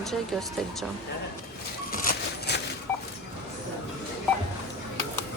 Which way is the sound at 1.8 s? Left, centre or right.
Left.